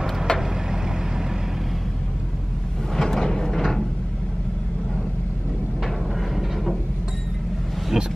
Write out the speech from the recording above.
Let's